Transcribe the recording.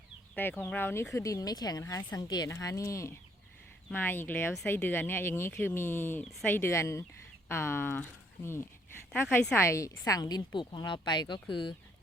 แต่ของเรานี่คือดินไม่แข็งนะคะ สังเกตนะคะนี่ มาอีกแล้วไส้เดือนเนี่ยอย่างนี้คือมีไส้เดือน นี่ ถ้าใครสั่งดินปลูกของเราไปก็คือ